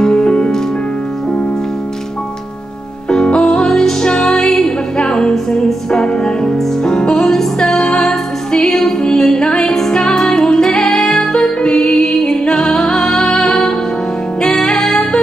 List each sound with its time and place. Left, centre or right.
0.0 s music: centre
3.1 s music: centre